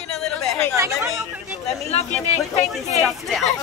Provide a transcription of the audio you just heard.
In a little bit. Hang on, let me Love you, Nick. Thank Put all this you. stuff down.